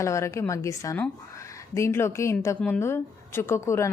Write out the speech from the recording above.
వరకు మగ్గిస్తాను. దీంట్లోకి ఇంతకుముందు చుక్కకూర.